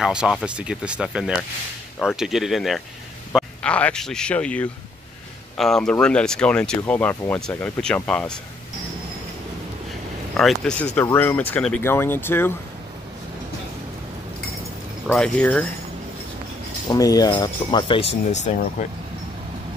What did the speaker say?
Office to get this stuff in there, or to get it in there. But I'll actually show you the room that it's going into. Hold on for 1 second. Let me put you on pause. All right, this is the room it's going to be going into right here. Let me put my face in this thing real quick.